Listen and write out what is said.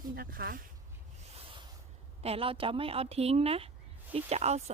นี่นะคะ แต่เราจะไม่เอาทิ้งนะ กิ๊กจะเอา